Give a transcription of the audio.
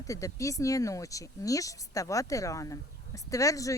До пізньої ночі, ніж вставати рано. Стверджують.